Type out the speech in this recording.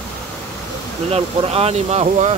من القرآن ما هو.